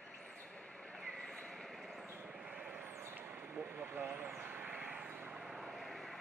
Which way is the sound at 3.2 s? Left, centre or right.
Right.